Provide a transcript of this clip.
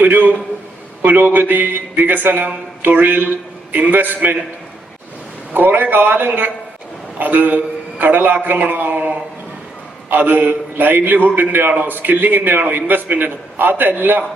ഒരു പുരോഗതി, വികസനം, തൊഴിൽ, ഇൻവെസ്റ്റ്മെന്റ്, കുറെ കാലം അത് കടലാക്രമണമാണോ, അത് ലൈവ്ലിഹുഡിന്റെ ആണോ, സ്കില്ലിങ്ങിന്റെ ആണോ, ഇൻവെസ്റ്റ്മെന്റിനോ, അതെല്ലാം.